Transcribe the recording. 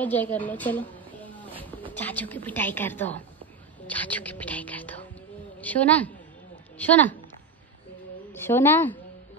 जय कर लो, चलो। चाचू की पिटाई कर दो, चाचू की पिटाई कर दो। सोना सोना सोना।